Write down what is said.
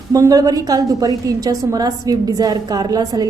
मंगळवारी काल दुपारी 3च्या सुमारास स्विफ्ट डिझायर कारला झालेल्या.